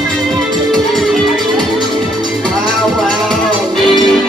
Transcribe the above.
Wow, wow.